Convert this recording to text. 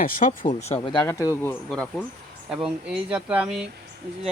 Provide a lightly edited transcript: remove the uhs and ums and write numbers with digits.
হ্যাঁ, সব ফুল, সব এই জায়গাটা গোড়া ফুল। এবং এই যাত্রা আমি।